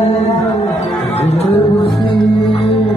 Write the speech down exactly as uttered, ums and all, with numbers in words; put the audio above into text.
Je te.